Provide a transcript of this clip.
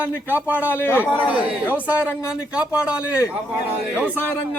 కాపాడాలి, వ్యవసాయ రంగాన్ని కాపాడాలి, వ్యవసాయ రంగాన్ని.